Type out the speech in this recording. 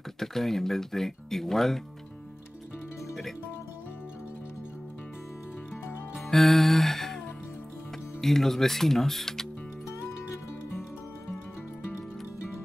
Taca, taca, y en vez de igual, diferente. Y los vecinos.